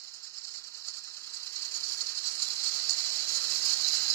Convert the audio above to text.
(no speech)